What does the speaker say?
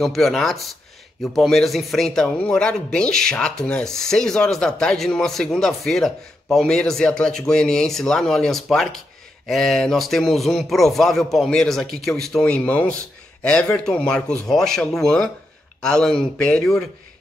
Campeonatos. E o Palmeiras enfrenta um horário bem chato, né? 6 horas da tarde numa segunda-feira, Palmeiras e Atlético Goianiense lá no Allianz Parque. Nós temos um provável Palmeiras aqui que eu estou em mãos. Everton, Marcos Rocha, Luan, Alan Imperior.